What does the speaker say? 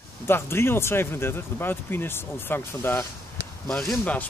Dag 337, de buitenpianist ontvangt vandaag Marimba.